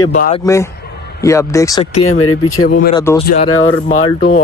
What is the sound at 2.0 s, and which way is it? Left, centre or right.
Speech, left.